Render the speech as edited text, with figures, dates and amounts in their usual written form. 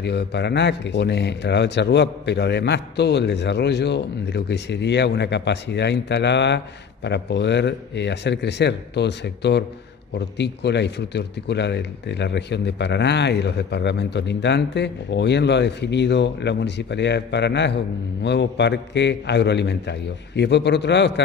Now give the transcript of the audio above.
De Paraná, que pone el traslado de Charrúa, pero además todo el desarrollo de lo que sería una capacidad instalada para poder hacer crecer todo el sector hortícola y frutihortícola de la región de Paraná y de los departamentos lindantes. Como bien lo ha definido la Municipalidad de Paraná, es un nuevo parque agroalimentario. Y después, por otro lado, está